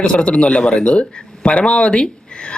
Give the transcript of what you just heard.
സ്വരത്തിലൊന്നുമല്ല പറയുന്നത്. പരമാവധി.